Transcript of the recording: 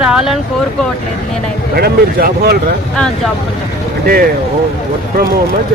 రావాలని కోరుకోవట్లేదు నేనైతే. మేడం, మీరు జాబ్ హోల్డరా? జాబ్. అంటే work from home?